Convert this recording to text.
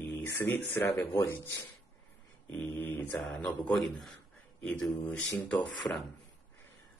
Svi slave Božić i za Novu godinu idu Shinto hram.